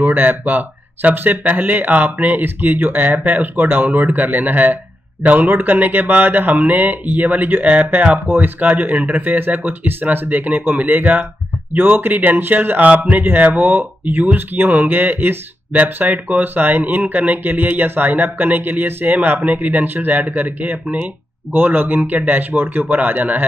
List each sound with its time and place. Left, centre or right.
0.0 s speech: right